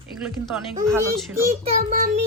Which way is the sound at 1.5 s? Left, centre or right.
Right.